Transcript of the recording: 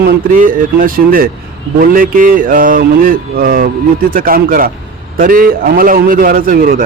मुख्यमंत्री एकनाथ शिंदे बोलले की म्हणजे युतीचं काम करा, तरी आम्हाला उमेदवाराचा विरोध आहे.